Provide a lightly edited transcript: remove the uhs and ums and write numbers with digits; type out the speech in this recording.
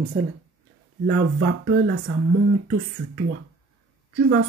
Ça là. La vapeur là, ça monte sur toi. Tu vas